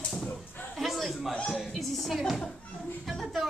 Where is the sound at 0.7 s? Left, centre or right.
Centre.